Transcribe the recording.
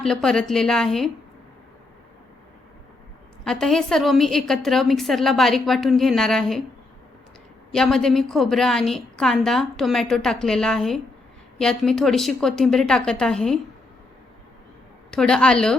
आपलं परतलेलं आहे. आता हे सर्व मी एकत्र मिक्सरला बारीक वाटून घेणार आहे. यामध्ये मी खोबरं आणि कांदा, टोमॅटो टाकलेला आहे. यात मी थोडीशी कोथिंबीर टाकत आहे, थोडं आलं.